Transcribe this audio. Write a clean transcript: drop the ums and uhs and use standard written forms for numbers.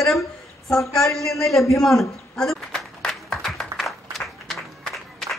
സർക്കാരിൽ നിന്ന് ലഭ്യമാണ്. അത്.